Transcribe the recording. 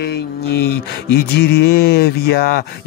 И деревья.